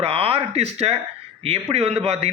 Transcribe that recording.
ஒரு ஆர்டிஸ்ட்டை எப்படி வந்து பார்த்தீங்கன்னா.